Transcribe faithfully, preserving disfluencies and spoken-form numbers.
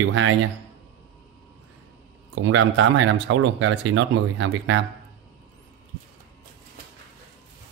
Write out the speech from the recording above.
Triệu hai nha. Cũng RAM tám hai năm sáu luôn, Galaxy Note mười hàng Việt Nam.